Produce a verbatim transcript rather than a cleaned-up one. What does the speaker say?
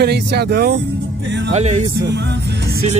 Diferenciadão. Olha isso. Se